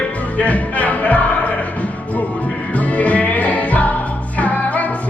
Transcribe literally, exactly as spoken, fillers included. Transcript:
예쁘게 부드럽게 사랑.